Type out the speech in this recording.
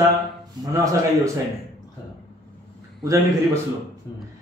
म्हणा असा काही व्यवसाय नाही. उद्या मी घरी बसलो.